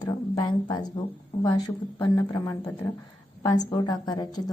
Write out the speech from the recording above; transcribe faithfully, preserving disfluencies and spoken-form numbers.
Bank passbook, वार्षिक उत्पन्न प्रमाणपत्र, पासपोर्ट आकाराचे.